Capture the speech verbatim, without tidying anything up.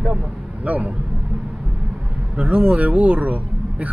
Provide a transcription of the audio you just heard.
Lomo. Lomo. Los lomos de burro. En